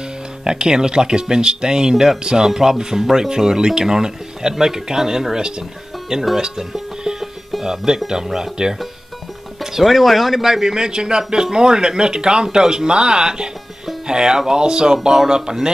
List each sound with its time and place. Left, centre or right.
0.4 s speech: right
7.1 s music: centre
7.6 s speech: centre
9.8 s speech: centre
10.4 s speech: centre